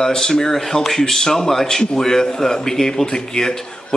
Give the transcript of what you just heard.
Sameerah helps you so much with being able to get